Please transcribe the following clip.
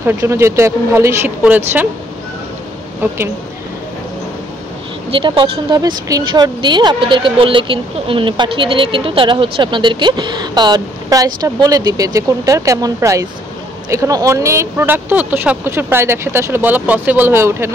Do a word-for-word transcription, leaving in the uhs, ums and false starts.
জন্য, যেহেতু এখন ভালোই শীত পড়েছে। ওকে, যেটা পছন্দ হবে স্ক্রিনশট দিয়ে আপনাদেরকে বললে কিন্তু, মানে পাঠিয়ে দিলে কিন্তু তারা হচ্ছে আপনাদেরকে প্রাইসটা বলে দিবে যে কোনটার কেমন প্রাইস। এখানে অনেক প্রোডাক্ট তো, তো সব কিছুর প্রাইস একসাথে আসলে বলা পসিবল হয়ে ওঠে না।